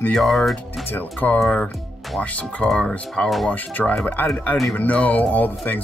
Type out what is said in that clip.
In the yard, detail a car, wash some cars, power wash a driveway. I don't even know all the things.